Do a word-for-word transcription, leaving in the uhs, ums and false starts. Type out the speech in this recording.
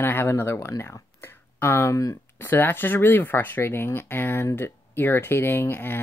And I have another one now. Um, so that's just really frustrating and irritating and